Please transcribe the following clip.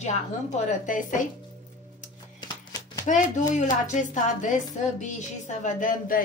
Împărătesei pe doiul acesta de săbii și să vedem de